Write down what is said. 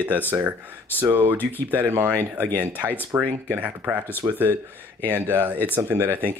That's there. So do keep that in mind. Again, Tidespring, gonna have to practice with it, and it's something that I think